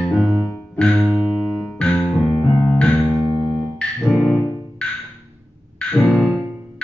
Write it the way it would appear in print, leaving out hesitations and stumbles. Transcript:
(no speech)